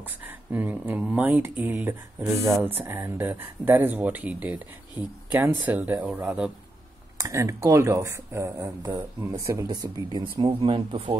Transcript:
Might yield results, and that is what he did. He cancelled, or rather, and called off the civil disobedience movement. Before